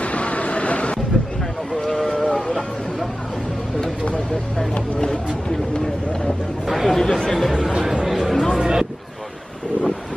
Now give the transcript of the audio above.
That kind of product, doesn't provide that kind of detail punya. So they just send.